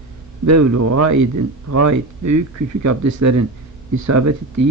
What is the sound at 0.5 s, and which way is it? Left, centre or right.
Speech, right.